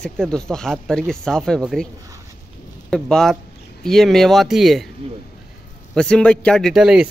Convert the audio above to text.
सकते हैं दोस्तों, हाथ पैर की साफ है बकरी। बात ये मेवाती है। वसीम भाई क्या डिटेल है?